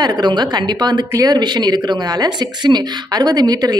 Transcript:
இருக்கிறவங்க கண்டிப்பாக வந்து கிளியர் விஷன் இருக்கிறவங்கனால 60 மீட்டர்.